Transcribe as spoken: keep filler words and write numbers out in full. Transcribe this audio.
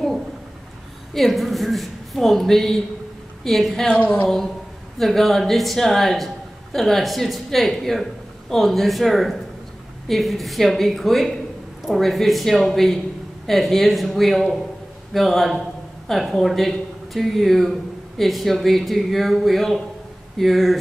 Influence for me in how long the God decides that I should stay here on this earth. If it shall be quick or if it shall be at His will, God, I point it to you. It shall be to your will, your.